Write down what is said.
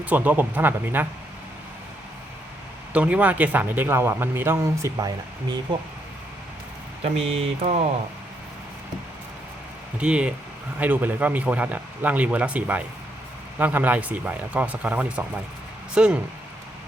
ส่วนตัวผมถนัดแบบนี้นะ ตรงที่ว่าเกรด3ใน deck เราอ่ะมันมีต้อง10ใบนะมีพวก จะมีก็ อย่างที่ให้ดูไปเลยก็มีโคทัสอ่ะร่าง reverse แล้ว4ใบ ร่างธรรมดาอีก4ใบ แล้วก็สกอร์ดากอนอีก2ใบ ซึ่ง